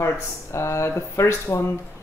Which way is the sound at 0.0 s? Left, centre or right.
Left.